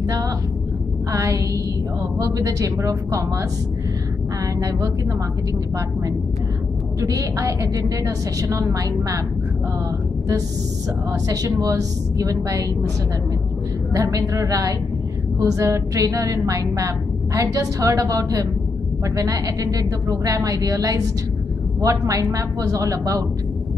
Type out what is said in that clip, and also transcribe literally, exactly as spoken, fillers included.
I uh, work with the Chamber of Commerce and I work in the marketing department. Today I attended a session on mind map. Uh, this uh, session was given by Mister Dharmendra, Dharmendra Rai, who's a trainer in mind map. I had just heard about him, but when I attended the program, I realized what mind map was all about.